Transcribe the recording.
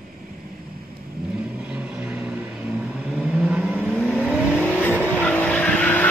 (no speech)